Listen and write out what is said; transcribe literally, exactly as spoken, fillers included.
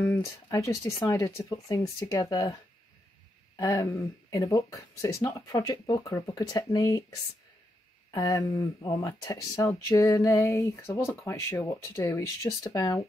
And I just decided to put things together um, in a book. So it's not a project book or a book of techniques um, or my textile journey, because I wasn't quite sure what to do. It's just about